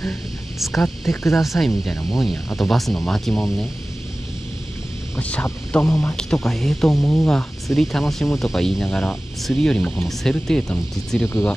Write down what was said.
使ってくださいみたいなもんや。あとバスの巻きもんね。シャットの巻きとかええと思うわ。釣り楽しむとか言いながら、釣りよりもこのセルテートの実力が。